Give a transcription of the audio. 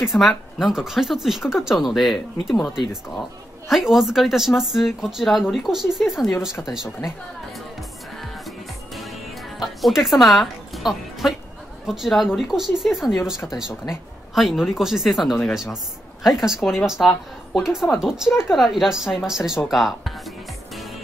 客様、なんか改札引っかかっちゃうので、見てもらっていいですか？はい、お預かりいたします。こちら、乗り越し精算でよろしかったでしょうかね。あ、お客様。あ、はい。こちら、乗り越し精算でよろしかったでしょうかね。はい、乗り越し精算でお願いします。はい、かしこまりました。お客様、どちらからいらっしゃいましたでしょうか？